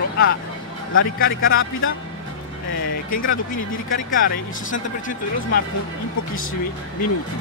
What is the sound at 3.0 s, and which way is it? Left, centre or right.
Speech, left.